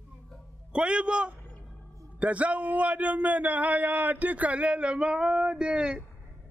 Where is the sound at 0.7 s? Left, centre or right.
Centre.